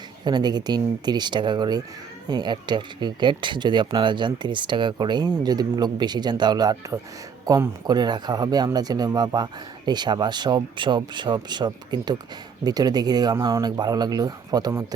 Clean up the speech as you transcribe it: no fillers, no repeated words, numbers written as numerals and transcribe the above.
এখানে দেখি 30 টাকা করে একটা টিকিট। যদি আপনারা যান 30 টাকা করে, যদি লোক বেশি যান তাহলে আর কম করে রাখা হবে। আমরা চলে বাবা রে সাবাস, সব সব সব সব কিন্তু ভিতরে দেখে আমার অনেক ভালো লাগলো। প্রথমত।